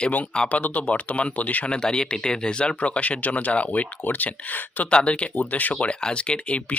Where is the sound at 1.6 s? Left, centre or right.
Left.